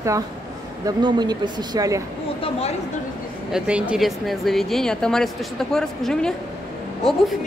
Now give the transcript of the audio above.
Да, давно мы не посещали. О, Тамарис даже здесь. Это интересное заведение. Тамарис, это что такое? Расскажи мне. Обувь?